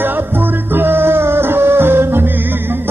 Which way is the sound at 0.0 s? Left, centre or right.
Right.